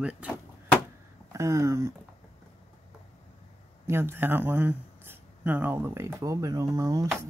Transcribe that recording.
But got that one. It's not all the way full, but almost.